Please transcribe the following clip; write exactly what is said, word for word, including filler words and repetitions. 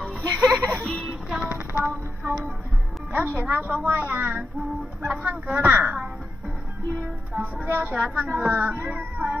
要学他说话呀，他唱歌啦。你是不是要学他唱歌？